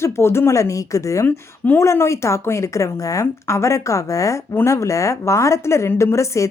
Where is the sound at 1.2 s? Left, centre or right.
Left.